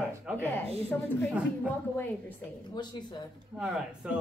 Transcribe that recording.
Okay. Yeah, if someone's crazy, you walk away if you're sane. What she said. All right. So.